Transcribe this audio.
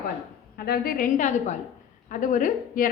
பால், அதாவது ரெண்டாவது பால், அது ஒரு.